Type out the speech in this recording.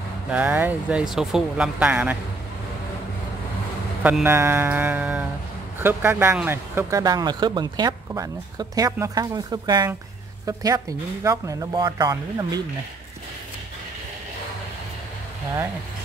Đấy, dây số phụ 5 tà này. Phần khớp các đăng này, khớp các đăng là khớp bằng thép các bạn nhé. Khớp thép nó khác với khớp gang. Khớp thép thì những cái góc này nó bo tròn rất là mịn này. Đấy.